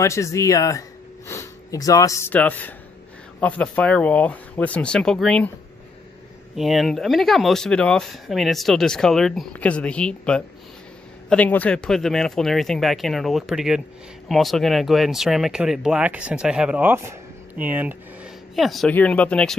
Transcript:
Much as the exhaust stuff off the firewall with some Simple Green, and I mean, it got most of it off. I mean, it's still discolored because of the heat, but I think once I put the manifold and everything back in, it'll look pretty good. I'm also going to go ahead and ceramic coat it black since I have it off. And yeah, so here in about the next